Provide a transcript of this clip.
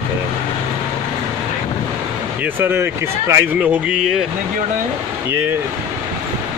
ये सर किस प्राइस में होगी ये?